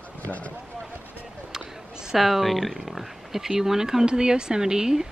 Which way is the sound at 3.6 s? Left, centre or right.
Centre.